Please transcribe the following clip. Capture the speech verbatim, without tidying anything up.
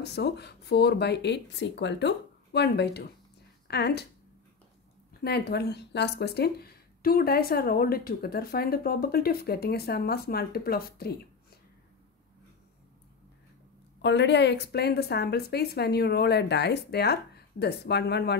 So four by eight is equal to one by two. And ninth one, last question. Two dice are rolled together. Find the probability of getting a sum as multiple of three. Already I explained the sample space. When you roll a dice, they are this one, one, one.